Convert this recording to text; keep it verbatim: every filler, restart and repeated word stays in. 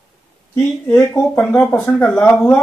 कि ए को पंद्रह परसेंट का लाभ हुआ।